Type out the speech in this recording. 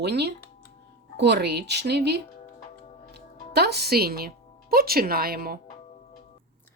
Коричневі та сині. Починаємо.